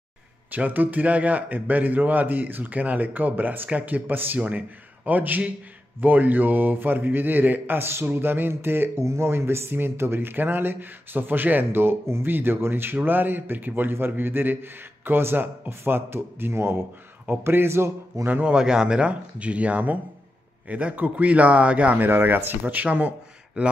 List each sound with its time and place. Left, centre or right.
0.5 s a man's voice: right
18.4 s a man's voice: centre